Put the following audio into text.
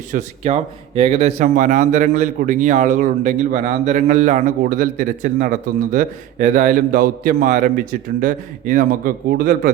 വിശ്വസിക്കാം. ഏകദേശം വനാന്തരങ്ങളിൽ കുടുങ്ങിയ ആളുകളുണ്ടെങ്കിൽ വനാന്തരങ്ങളിലാണ് കൂടുതൽ തിരച്ചിൽ നടത്തുന്നത്. ഏതായാലും ദൗത്യം ആരംഭിച്ചിട്ടുണ്ട്. ഇനി നമുക്ക് കൂടുതൽ.